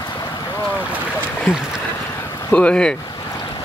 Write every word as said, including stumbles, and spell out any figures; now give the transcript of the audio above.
Woi.